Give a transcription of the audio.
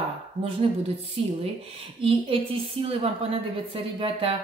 Нужны будут силы, и эти силы вам понадобятся, ребята,